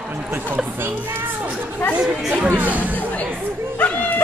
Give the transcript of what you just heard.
When you play Fawlty Towers.